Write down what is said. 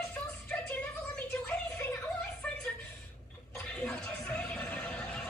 So strict, you never let me do anything. All my friends are. What'd you say?